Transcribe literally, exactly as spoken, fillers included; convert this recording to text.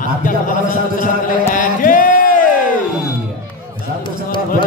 Tiga satu serang Edi. Satu sentuhan.